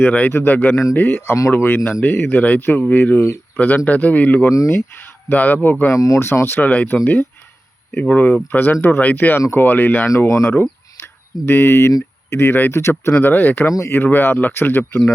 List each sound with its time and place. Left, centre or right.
0.0 s a man's voice: left
1.3 s a man's voice: left
4.4 s speech: left
5.3 s speech: left
5.9 s speech: left
6.1 s a man's voice: left
10.1 s speech: left
10.5 s a sound: left
12.3 s speech: left
13.3 s speech: left